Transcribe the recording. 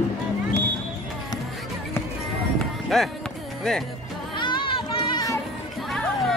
Nih.